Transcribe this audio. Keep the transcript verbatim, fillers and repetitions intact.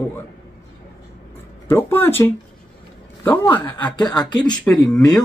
Preocupante, hein? Então, aquele experimento.